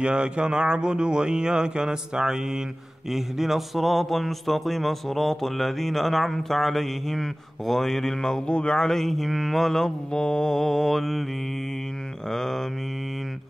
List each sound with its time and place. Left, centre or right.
0.0 s speech: right; by 8.5 s centre
8.5 s speech: left
8.8 s speech: centre
12.3 s mantra: centre